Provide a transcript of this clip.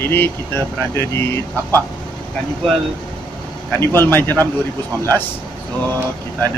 Ini kita berada di tapak Karnival MyJeram 2019. So kita ada